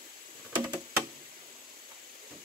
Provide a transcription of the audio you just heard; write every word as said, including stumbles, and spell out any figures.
(no speech)